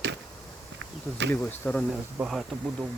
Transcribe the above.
Тут з лівої сторони ось багато будов.